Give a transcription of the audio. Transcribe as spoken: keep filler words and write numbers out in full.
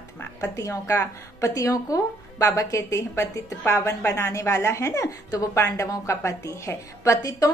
पतियों का, पतियों को बाबा कहते हैं पतित पावन बनाने वाला है ना, तो वो पांडवों का पति है। पतितों।